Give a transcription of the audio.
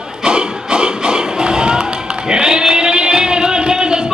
Viene, viene, viene, viene, viene, ¿dónde están esas?